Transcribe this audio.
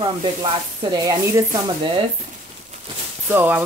From Big Lots today. I needed some of this, so I was